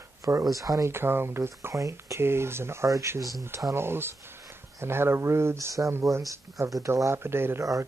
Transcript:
For it was honeycombed with quaint caves and arches and tunnels, and had a rude semblance of the dilapidated.